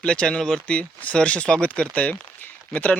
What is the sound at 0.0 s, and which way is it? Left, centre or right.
Speech, centre.